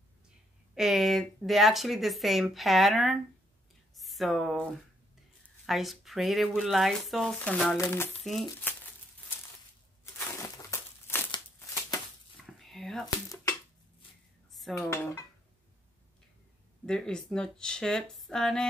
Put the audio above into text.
And they're actually the same pattern. So I sprayed it with Lysol. So now let me see. Yep. So there is no chips on it.